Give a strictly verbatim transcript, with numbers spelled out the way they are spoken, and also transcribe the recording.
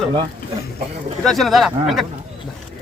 ఇటు వచ్చిన దారా వెంకట్.